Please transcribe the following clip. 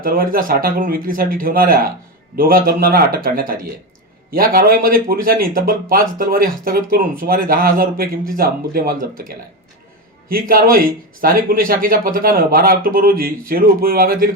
तलवारीचा साठा करून विक्रीसाठी ठेवणाऱ्या दोघा तरुणांना अटक करण्यात आली आहे. या कारवाईमध्ये पोलिसांनी तब्बल 5 तलवारी हस्तगत करून सुमारे 10,000 रुपये किमतीचा मुद्देमाल जप्त केला आहे. ही कारवाई स्थानिक गुन्हे शाखेच्या पथकानं 12 ऑक्टोबर रोजी सेलू उपविभागातील.